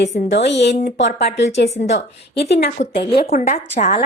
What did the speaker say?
చేసిందో, ఏం పొరపాట్లు చేసిందో, ఇది నాకు తెలియకుండా చాలా.